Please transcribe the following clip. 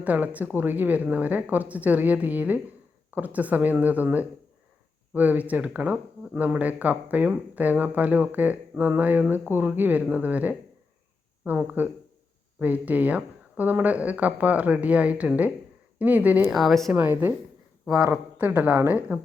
തിളച്ച് കുറുകി വരുന്നവരെ കുറച്ച് ചെറിയ തീയിൽ കുറച്ച് സമയം ഇതൊന്ന് വേവിച്ചെടുക്കണം. നമ്മുടെ കപ്പയും തേങ്ങാപ്പാലും ഒക്കെ നന്നായി ഒന്ന് കുറുകി വരുന്നത് വരെ നമുക്ക് വെയിറ്റ് ചെയ്യാം. അപ്പോൾ നമ്മുടെ കപ്പ റെഡിയായിട്ടുണ്ട്. ഇനി ഇതിന് ആവശ്യമായത് വറുത്തിടലാണ്.